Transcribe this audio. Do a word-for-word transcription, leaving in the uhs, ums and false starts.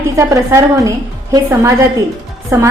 माहितीचा प्रसार होणे हे समाजातील समान.